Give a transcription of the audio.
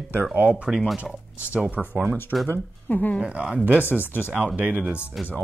They're all pretty much still performance driven. This is just outdated as all.